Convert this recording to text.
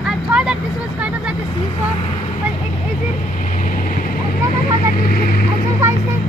I thought that this was kind of like a seesaw, but it isn't. And then I thought that it was an exercise thing.